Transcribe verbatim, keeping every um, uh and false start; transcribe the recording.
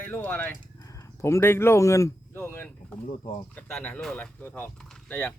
โล่อะไร ผมได้โล่เงิน โล่เงิน ผมโล่ทอง กัปตันนะโล่อะไรโล่ทองได้ยัง